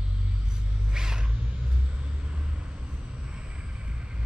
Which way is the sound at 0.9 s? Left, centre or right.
Centre.